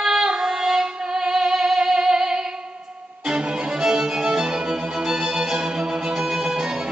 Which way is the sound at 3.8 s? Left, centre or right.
Centre.